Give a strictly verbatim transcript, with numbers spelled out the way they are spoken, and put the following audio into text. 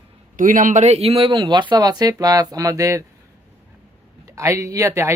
দুই নাম্বারে ইমো এবং হোয়াটসঅ্যাপ আছে, প্লাস আমাদের আই ইয়াতে।